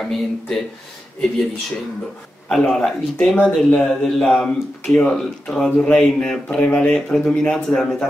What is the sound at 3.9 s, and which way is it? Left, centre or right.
Speech, centre.